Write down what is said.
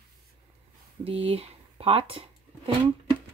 The pot thing.